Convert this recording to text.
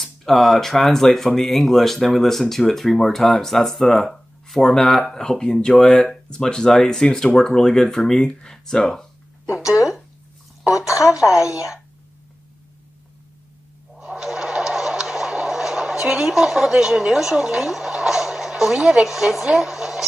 Translate from the English, then we listen to it three more times. That's the format. I hope you enjoy it as much as I. It seems to work really good for me. So. 2. Au travail. Tu es libre pour déjeuner aujourd'hui? Oui, avec plaisir.